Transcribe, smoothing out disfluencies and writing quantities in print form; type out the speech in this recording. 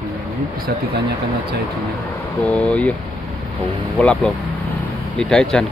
Ini bisa ditanyakan aja ID-nya. Oh iya. Gelap loh. Lidahnya jan.